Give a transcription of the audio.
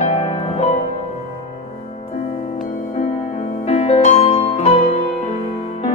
(no speech)